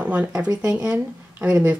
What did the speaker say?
Want everything in. I'm going to move